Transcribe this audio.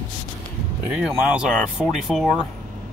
So here you go, miles are 44.